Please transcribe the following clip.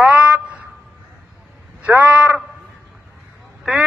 5, 4, 3.